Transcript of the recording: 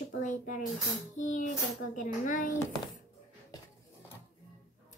AAA batteries in here. Gotta go get a knife.